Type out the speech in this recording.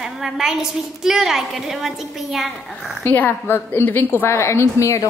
Maar mijn is een beetje kleurrijker, want ik ben jarig. Ja, want in de winkel waren er niet meer dan.